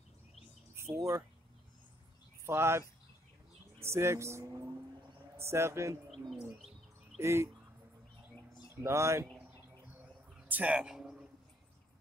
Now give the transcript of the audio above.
4, 5, 6, 7, 8, 9, 10.